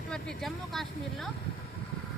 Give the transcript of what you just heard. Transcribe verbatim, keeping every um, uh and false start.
జమ్మూ కాశ్మీర్లో.